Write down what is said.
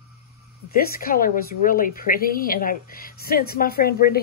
This color was really pretty, and since my friend Brenda